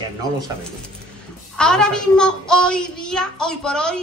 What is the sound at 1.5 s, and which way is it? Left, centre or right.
A woman's voice, centre.